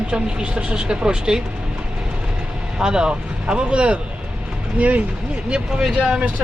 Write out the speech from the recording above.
Ciągnik iść troszeczkę prościej. A no, a w ogóle nie powiedziałem jeszcze.